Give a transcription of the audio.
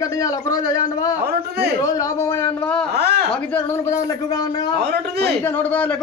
ఒకరోజు అయ్యాండవా? అవునంటుంది. రోజు లాభం అయ్యాండవా? మాకిచ్చే 216 ఎక్కువగా ఉన్నాయా? అవునంటుంది. 116.